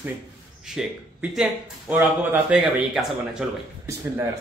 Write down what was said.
नहीं शेक पीते हैं और आपको बताते हैं कि भाई ये कैसा बना है। चलो भाई बिस्मिल्लाह।